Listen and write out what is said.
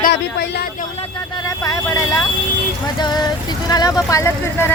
आम्ही पहिला देवलात जाणार आहे पाय पडायला, मग तिथून आला मग पालक फिरणार.